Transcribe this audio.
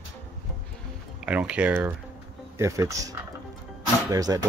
I don't care if it's, there's that door.